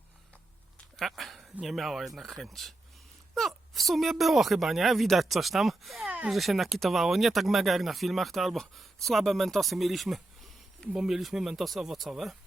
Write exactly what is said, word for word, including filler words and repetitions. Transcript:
E, nie miała jednak chęci. No, w sumie było chyba, nie? Widać coś tam, że się nakitowało. Nie tak mega jak na filmach, to albo słabe mentosy mieliśmy, bo mieliśmy mentosy owocowe.